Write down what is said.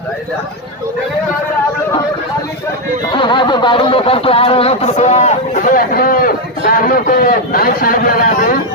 जी हाँ, जो गाड़ी लेकर के आ रहे हैं कृपया वे अपने गाड़ियों को बाइक साइड लगा दें।